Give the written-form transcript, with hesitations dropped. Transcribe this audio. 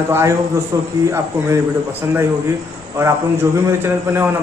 तो I hope दोस्तों कि आपको मेरी वीडियो पसंद आई होगी, और आप लोग जो भी मेरे चैनल पर नए हो ना।